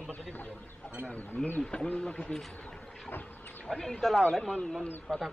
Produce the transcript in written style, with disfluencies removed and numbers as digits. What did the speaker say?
नुन अलिकति अलिअलि त लाग्यो होला है, मन कता।